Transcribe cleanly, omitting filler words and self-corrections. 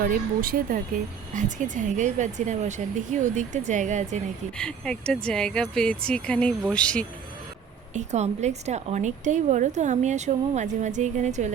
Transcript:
করে বসে থাকে। আজকে জায়গাই পাচ্ছি না বসার, দেখি ওদিকটা জায়গা আছে নাকি। একটা জায়গা পেয়েছি, এখানেই বসি। এই কমপ্লেক্সটা অনেকটাই বড়, তো আমি আর সৌম্য মাঝে মাঝে এখানে চলে।